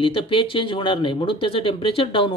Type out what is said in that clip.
तर phase change होणार नाही, म्हणून त्याचं टेम्परेचर डाऊन.